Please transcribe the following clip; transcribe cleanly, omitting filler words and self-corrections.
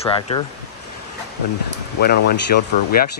Tractor and wait on a windshield for, we actually